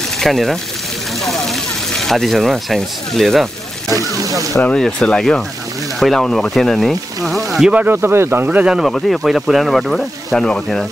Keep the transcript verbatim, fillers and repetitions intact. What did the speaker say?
कहाँनिर? हात्तीसारमा साइन्स लिएर राम्रै जस्तो लाग्यो। पहिला आउनुभएको थिएन नि यो बाटो? तपाईँ धनकुटा जानुभएको थियो? यो पहिला पुरानो बाटोबाट जानुभएको थिएन।